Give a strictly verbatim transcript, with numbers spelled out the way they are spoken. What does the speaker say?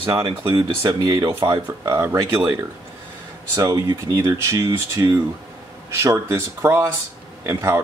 Not include the seventy-eight oh five uh, regulator. So you can either choose to short this across and power